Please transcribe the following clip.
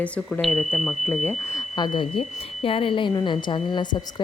ಕೂಡ ಇರುತ್ತೆ ಮಕ್ಕಳಿಗೆ. ಹಾಗಾಗಿ ಯಾರೆಲ್ಲ ಇನ್ನೂ ನನ್ನ ಚಾನಲ್ನ ಸಬ್ಸ್ಕ್ರೈಬ್